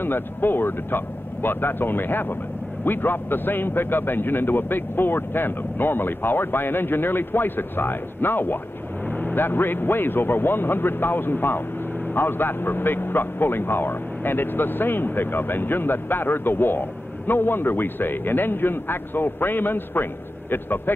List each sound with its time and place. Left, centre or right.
0.0 s a man's voice: left